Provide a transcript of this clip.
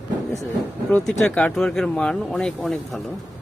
ঠিক আছে, প্রতিটা কাটওয়ার্কের মান অনেক অনেক ভালো।